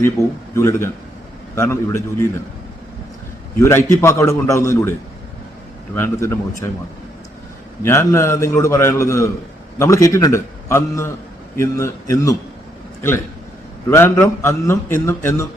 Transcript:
പോവും ജോലി എടുക്കാൻ. കാരണം ഇവിടെ ജോലിയില്ല. ഈ ഒരു IT park അവിടെ ഉണ്ടാകുന്നതിലൂടെ ട്രിവാൻഡ്രത്തിന്റെ മുഖച്ഛായ മാറും. ഞാൻ നിങ്ങളോട് പറയാനുള്ളത്, നമ്മൾ കേട്ടിട്ടുണ്ട് അന്ന് ഇന്ന് എന്നും, അല്ലേ? ട്രിവാൻഡ്രം അന്നും ഇന്നും എന്നും.